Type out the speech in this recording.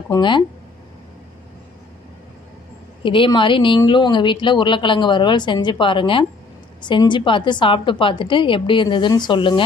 இருக்குங்க. இதே மாதிரி நீங்களும் உங்கள் வீட்டில் உருளைக்கிழங்கு வறுவல் செஞ்சு பாருங்கள். செஞ்சு பார்த்து சாப்பிட்டு பார்த்துட்டு எப்படி இருந்ததுன்னு சொல்லுங்கள்.